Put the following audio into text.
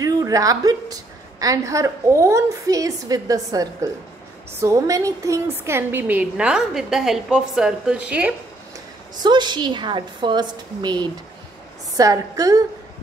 Drew rabbit and her own face with the circle. So many things can be made now with the help of circle shape. So she had first made circle.